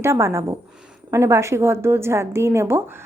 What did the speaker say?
বানাবো, মানে বাসি ঘরদোর ঝাড় দিয়ে নেব।